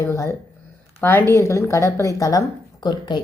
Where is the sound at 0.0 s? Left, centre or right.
Left.